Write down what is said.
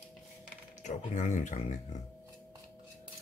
조금 양념이 작네.